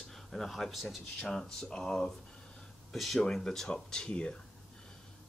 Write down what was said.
and a high percentage chance of pursuing the top tier.